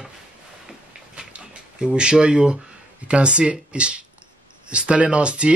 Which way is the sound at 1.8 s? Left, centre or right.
Right.